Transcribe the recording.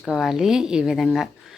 ఈ విధంగా.